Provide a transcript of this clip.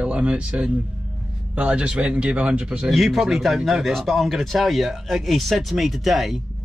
Limits, and but I just went and gave 100%. You probably don't know this, but I'm going to tell you. He said to me today,